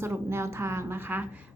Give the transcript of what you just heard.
สรุปแนวทางนะคะ